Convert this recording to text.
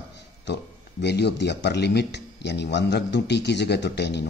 तो value of the upper limit यानी 1 रख दूं टी की जगह तो टेन।